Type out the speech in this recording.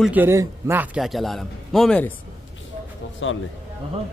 Pul kerak, naqdga akalarim. Nomeringiz? 90lik.